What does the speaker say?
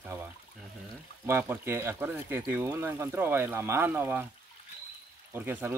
Va. Va, porque acuérdense que si uno encontró, va, en la mano, va. Porque el salud.